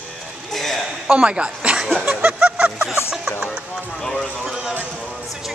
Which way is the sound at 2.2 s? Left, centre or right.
Right.